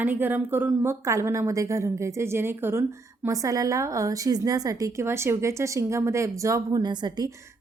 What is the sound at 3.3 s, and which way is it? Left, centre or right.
A woman's voice, right.